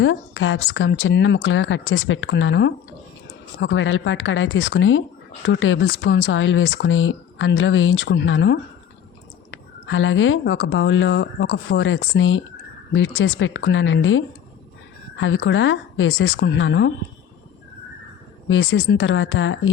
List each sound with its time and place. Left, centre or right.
0.0 s a woman's voice: left
18.4 s a woman's voice: left